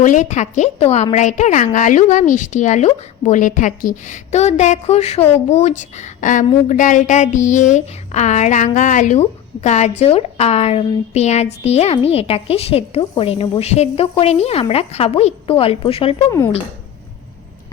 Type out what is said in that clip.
বলে থাকে। তো আমরা এটা রাঙা আলু বা মিষ্টি আলু বলে থাকি। তো দেখো সবুজ মুগ ডালটা দিয়ে আর রাঙা আলু, গাজর আর পেঁয়াজ দিয়ে আমি এটাকে সেদ্ধ করে নেব। সেদ্ধ করে নিয়ে আমরা খাবো একটু অল্প স্বল্প মুড়ি।